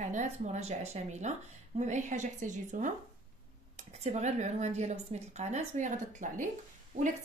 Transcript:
قناة مراجعه شاملة. المهم اي حاجة احتاجيتوها كتب غير العنوان ديالها وسميت القناة وهي غادا تطلع لك، ولا.